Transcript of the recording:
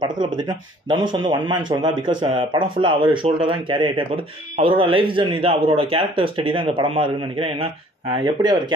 படத்தில் பார்த்தீங்கன்னா தனுஷ் வந்து one man show தான். Because படம் ஃபுல்லாக அவர் ஷோல்டர் தான் கேரி ஆகிட்டே போகுது. அவரோட லைஃப் ஜர்னி தான், அவரோட கேரக்டர் ஸ்டடி தான் இந்த படமாக இருக்குன்னு நினைக்கிறேன். ஏன்னா எப்படி அவர்